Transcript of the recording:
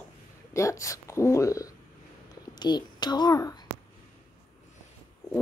That's cool. Guitar.